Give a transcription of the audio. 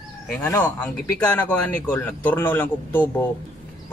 Kay ano, ang gipika nako ani kol, nagturno lang kog tubo.